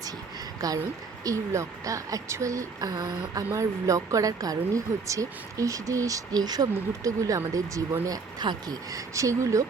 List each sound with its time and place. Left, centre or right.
0.6 s speech: right
3.5 s speech: right